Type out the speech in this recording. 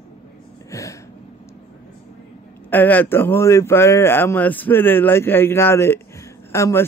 I got the holy fire. I'ma spit it like I got it. I'ma